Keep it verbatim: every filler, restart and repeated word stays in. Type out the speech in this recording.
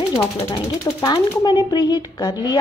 झोंक लगाएंगे। तो पैन को मैंने प्रीहीट कर लिया।